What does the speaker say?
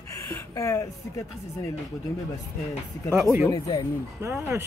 Cicatrice eza na eloko toyembe. Cicatrice eza ya nini? Ah.